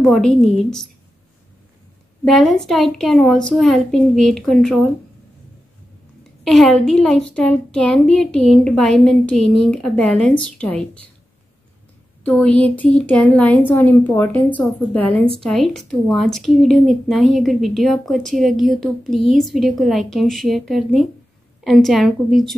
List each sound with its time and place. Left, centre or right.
0.0 s a woman's voice: centre
2.2 s a woman's voice: centre
6.4 s a woman's voice: centre
12.2 s a woman's voice: centre